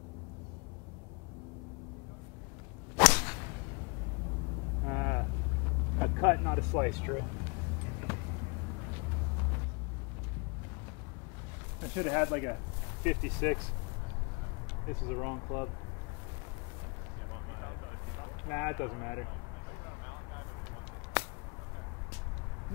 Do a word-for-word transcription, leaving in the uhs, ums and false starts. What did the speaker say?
Uh, a cut, not a slice, Drew. I should have had like a fifty-six. This is the wrong club. Nah, it doesn't matter.